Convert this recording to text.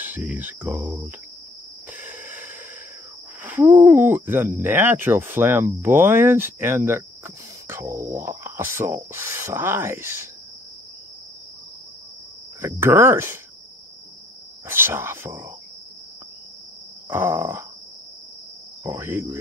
Sees gold. Whew, the natural flamboyance and the colossal size. The girth of Sappho. Oh, he